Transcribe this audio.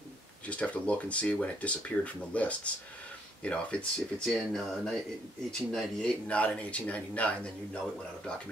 You just have to look and see when it disappeared from the lists. You know, if it's in 1898 and not in 1899, then you know it went out of documentation.